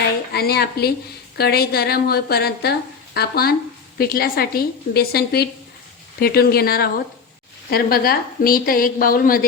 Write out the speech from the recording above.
आहे आणि आपली कढई गरम होईपर्यंत आपण पिठल्यासाठी बेसन पीठ फेटून घेणार आहोत. तर बघा, मी इथं एक बाऊलमध्ये.